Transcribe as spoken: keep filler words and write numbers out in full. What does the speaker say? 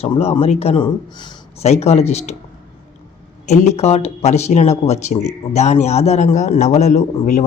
అమెరికను psychologist ఎల్లికాట్ పరిశీలనకు వచ్చింది. దాని ఆధారంగా నవలలు వెలువడ్డాయి.